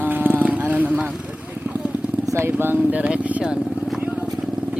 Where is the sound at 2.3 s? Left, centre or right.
Right.